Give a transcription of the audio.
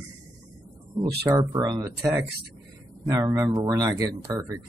A little sharper on the text. Now remember, we're not getting perfect